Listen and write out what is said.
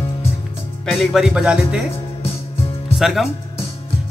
पहले एक बार बजा लेते हैं सरगम।